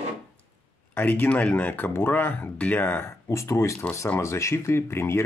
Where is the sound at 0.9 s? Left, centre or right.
Left.